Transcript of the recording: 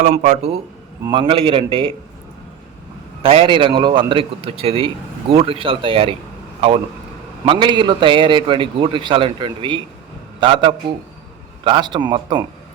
కాలం పాటు మంగళగిరి అంటే తయారీ రంగంలో అందరికీ గుర్తొచ్చేది గూడు రిక్షాల తయారీ. అవును, మంగళగిరిలో తయారయ్యేటువంటి గూడు రిక్షాలు అనేటువంటివి దాదాపు రాష్ట్రం మొత్తం.